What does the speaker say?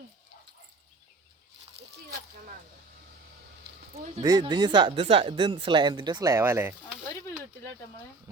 ഇത് എന്തിന്റെ സ്ലേവല്ലേ? ഒരു വീട്ടിലോട്ട് നമ്മള്.